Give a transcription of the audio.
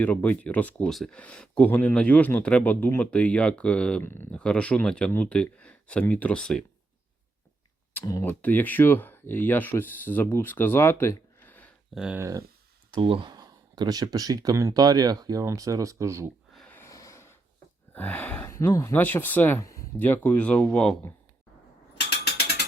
Робити розкоси. В кого ненадіжно, треба думати, як хорошо натягнути самі троси. От. Якщо я щось забув сказати, то, коротше, пишіть в коментарях, я вам все розкажу. Ну, наче все. Дякую за увагу.